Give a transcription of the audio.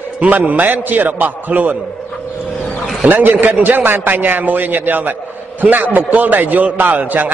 មិនមែនជារបស់ខ្លួនហ្នឹង។ យើងគិតអញ្ចឹងបានបញ្ញាមួយញាតិញោម ថ្នាក់បុគ្គលដែលយល់ដល់អញ្ចឹង។